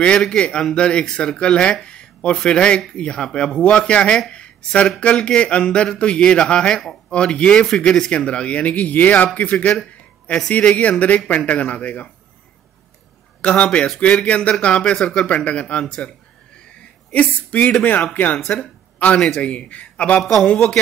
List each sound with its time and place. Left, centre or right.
0.0 s speech: centre
1.9 s a sound: centre
2.3 s speech: centre
13.4 s speech: left
15.0 s speech: centre
15.2 s speech: left
17.1 s speech: left
20.2 s speech: centre